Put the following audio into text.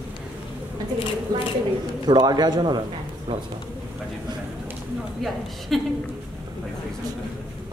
थोड़ा आगे आ जाओ ना मैम, थोड़ा सा।